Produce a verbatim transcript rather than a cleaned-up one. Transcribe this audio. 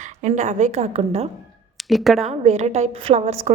And అవే కాకుండా ఇక్కడ వేరే టైప్ ఫ్లవర్స్.